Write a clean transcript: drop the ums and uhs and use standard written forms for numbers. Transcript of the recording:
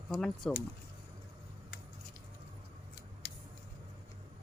เพราะมันส้ม